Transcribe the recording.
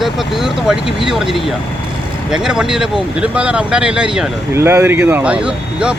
ഇതിപ്പോൾ തീർത്ത് വഴിക്ക് വീതി കുറഞ്ഞിരിക്കുക. എങ്ങനെ വണ്ടി ഇതിലെ പോകും? ഇതിലും ഭേദം റൗണ്ടാനെ ഇല്ലായിരിക്കാമല്ലോ. ഇല്ലാതിരിക്കുന്നതാണോ? ഇത്.